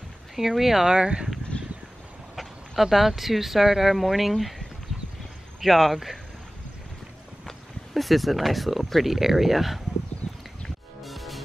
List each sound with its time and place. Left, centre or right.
0.4 s speech: centre
0.9 s speech: right
1.5 s a sound: left
2.8 s speech: centre
5.6 s speech: centre
7.4 s speech: centre
10.2 s a sound: left
11.0 s music: centre